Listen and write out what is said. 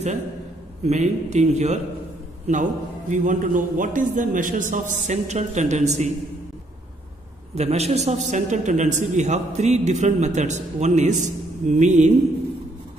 The main theme here. Now we want to know what is the measures of central tendency. The measures of central tendency, we have three different methods. One is mean,